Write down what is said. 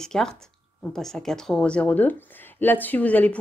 Carte. On passe à 4,02 €. Là-dessus, vous allez pouvoir